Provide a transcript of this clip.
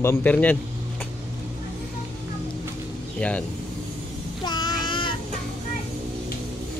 Bumper niyan. Yan.